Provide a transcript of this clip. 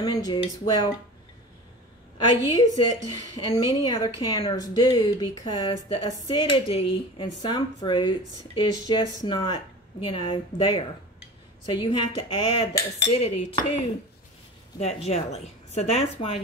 Lemon juice. Well, I use it, and many other canners do, because the acidity in some fruits is just not, you know, there. So you have to add the acidity to that jelly. So that's why